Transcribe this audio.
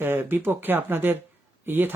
বিপক্ষে আপনাদের ইয়ে।